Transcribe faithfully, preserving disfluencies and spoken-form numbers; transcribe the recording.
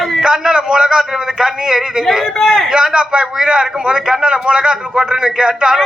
கண்ணால மிளகாத்துல வந்து கண்ணி எரியுதுங்க. ஏன்டாப்பா உயிரா இருக்கும் போது கண்ணால மிளகாத்துல கொட்டுறேன்னு கேட்டாலும்.